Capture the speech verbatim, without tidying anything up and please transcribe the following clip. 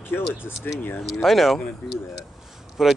Kill it to sting you. I mean, it's not I know, gonna do that. but I.